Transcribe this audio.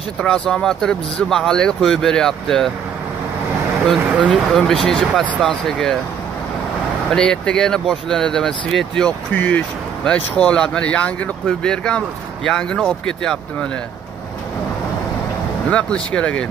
Shu transformatorni bizni mahallaga qo'yib beryapti. 15-podstansiyaga. Mana ertaga yana boshlanadi. Mana svet yo'q, kuyish, mana shu holat. Mana yangini qo'yib bergan, yangini olib ketyapti mana. Nima qilish kerak endi?